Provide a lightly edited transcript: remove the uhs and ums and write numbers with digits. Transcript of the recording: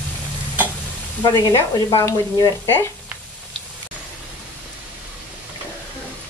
അപ്പോൾ അതിങ്ങനെ ഒരു ഭാഗം മുരിഞ്ഞ് വരട്ടെ.